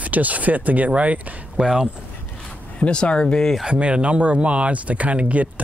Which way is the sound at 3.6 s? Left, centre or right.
Right.